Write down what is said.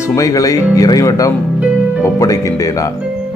சுமைகளை இறைவனிடம் ஒப்படைக்கின்றேனா?